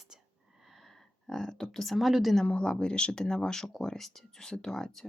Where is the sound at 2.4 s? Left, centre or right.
Centre.